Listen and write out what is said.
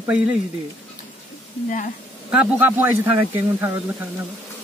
ꯄꯩ ꯂꯩꯁꯤꯗꯤ꯫ ꯌꯥꯔꯦ꯫ ꯀꯥꯞꯄꯣ, ꯀꯥꯞꯄꯣ, ꯑꯩꯁꯨ ꯊꯥꯒꯠꯀꯦ, ꯑꯩꯉꯣꯟꯗ ꯊꯥꯒꯠꯂꯣ, ꯑꯗꯨꯒ ꯊꯥꯒꯠꯅꯕ꯫